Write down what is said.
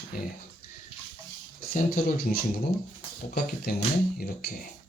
예, 센터를 중심으로 똑같기 때문에 이렇게.